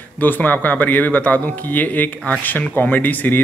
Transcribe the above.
दोस्तों मैं आपको यहाँ पर यह भी बता दूं कि ये एक action comedy series.